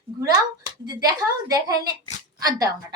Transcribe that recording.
ঘুরাও, দেখাও, দেখাইলে আর দাও না।